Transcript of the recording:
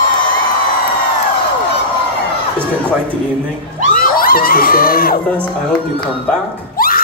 It's been quite the evening. Thanks for sharing with us. I hope you come back.